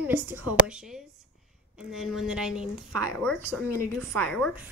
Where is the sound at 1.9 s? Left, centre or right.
Centre.